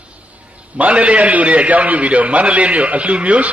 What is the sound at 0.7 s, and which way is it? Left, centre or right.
A man's voice, right.